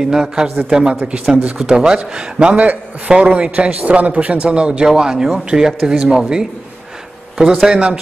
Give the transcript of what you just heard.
Na każdy temat jakiś tam dyskutować. Mamy forum i część strony poświęconą działaniu, czyli aktywizmowi. Pozostaje nam